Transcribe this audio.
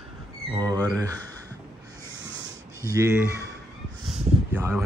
और ये यहाँ।